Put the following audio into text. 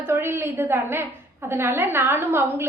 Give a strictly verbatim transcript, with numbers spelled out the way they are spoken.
தொழில் இதுதானே. அதனால நானும் அவங்களுக்கு.